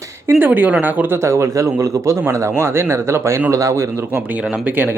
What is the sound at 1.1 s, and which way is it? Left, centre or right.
A man's voice, right.